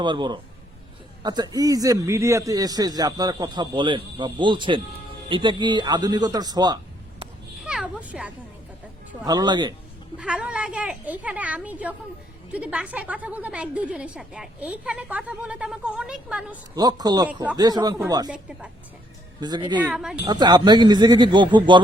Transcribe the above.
সবার বড়। আচ্ছা, এই যে মিডিয়াতে এসে যে আপনারা কথা বলেন বা বলছেন, এটা কি আধুনিকতার ছোঁয়া? হ্যাঁ, অবশ্যই আধুনিকতার ছোঁয়া। ভালো লাগে? ভালো লাগে। আর এইখানে আমি যখন যদি বাসায় কথা বলতাম এক দুজনের সাথে, আর এইখানে কথা বলে তো আমাকে অনেক মানুষ লক্ষ লক্ষ দেশ এবং প্রবাস দেখতে পাচ্ছে। নিজেকে কি, আচ্ছা, আপনাকে নিজেকে কি খুব গর্ব?